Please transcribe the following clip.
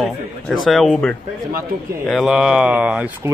Essa é a Uber. Você matou quem? Ela exclui.